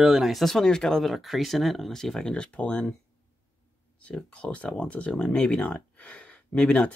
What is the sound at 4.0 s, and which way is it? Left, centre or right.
Speech, left.